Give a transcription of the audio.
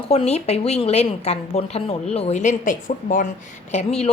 คนนี้ไปวิ่งเล่นกันบนถนนเลยเล่นเตะฟุตบอล แถมมีรถ